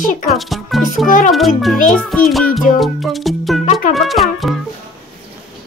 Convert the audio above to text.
И скоро будет 200 видео. Пока-пока.